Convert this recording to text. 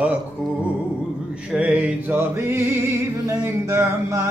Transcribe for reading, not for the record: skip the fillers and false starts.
Cool shades of evening their.